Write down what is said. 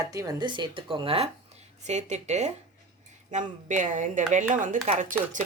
எல்லாத்தையும் வந்து சேர்த்துக்கோங்க. சேர்த்துட்டு நம்ம இந்த வெல்லம் வந்து கரைச்சி.